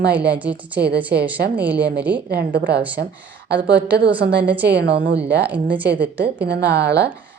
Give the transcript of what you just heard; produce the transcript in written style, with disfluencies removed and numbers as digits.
മൈലാഞ്ചി ഇട്ട് ചെയ്ത ശേഷം നീലയമരി 2 പ്രാവശ്യം. അതിപ്പോൾ ഒറ്റ ദിവസം തന്നെ ചെയ്യണമെന്നില്ല. ഇന്ന് ചെയ്തിട്ട് പിന്നെ നാളെ.